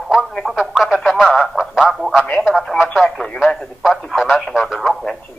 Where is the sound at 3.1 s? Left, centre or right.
Centre.